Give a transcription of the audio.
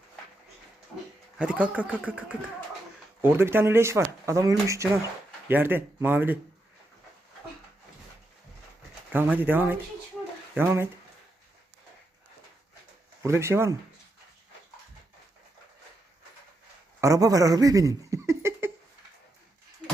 Hadi kalk kalk kalk kalk kalk. Orada bir tane leş var. Adam ölmüş Çınar. Yerde mavili. Tamam hadi devam et. Bir şey çıkmadı. Devam et. Burada bir şey var mı? Araba var, arabaya binin.